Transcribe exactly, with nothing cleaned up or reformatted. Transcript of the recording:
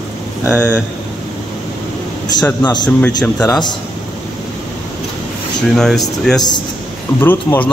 E, przed naszym myciem teraz. Czyli no jest, jest brud, można.